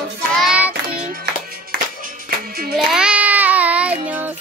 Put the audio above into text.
A ti. Cumpleaños.